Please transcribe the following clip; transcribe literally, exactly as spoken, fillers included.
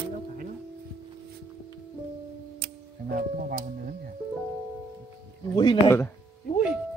Đâu phải đâu. Thằng nào cũng vào phần lớn kìa. Ui này. Ui.